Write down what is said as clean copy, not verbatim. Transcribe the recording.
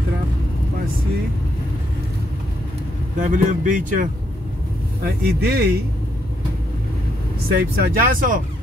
Tra pasi. Dan hebben jullie een beetje een idee san e psa dyaso.